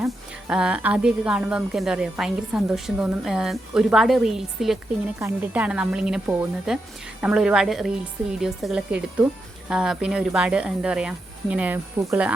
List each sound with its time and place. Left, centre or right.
0.0 s a woman's voice: centre